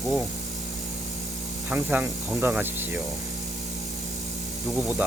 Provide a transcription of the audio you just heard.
항상 건강하십시오. 누구보다.